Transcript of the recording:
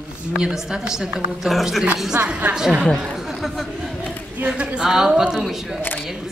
Мне достаточно того, что есть. А потом еще появится.